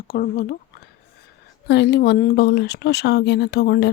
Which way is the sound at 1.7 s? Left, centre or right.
Left.